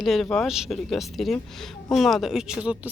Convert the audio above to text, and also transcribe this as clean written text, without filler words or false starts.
Var. Şöyle göstereyim. Bunlar da 330.